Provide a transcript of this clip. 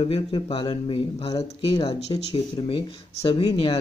के पालन में भारत के राज्य क्षेत्र में सभी।